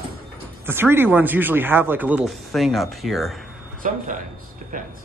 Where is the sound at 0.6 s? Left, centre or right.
Centre.